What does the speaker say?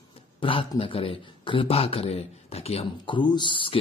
प्रार्थना करें, कृपा करें, ताकि हम क्रूस के।